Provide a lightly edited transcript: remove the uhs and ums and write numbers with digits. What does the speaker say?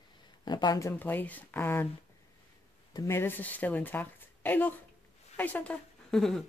An abandoned place, and the mirrors are still intact. Hey look, hi Santa.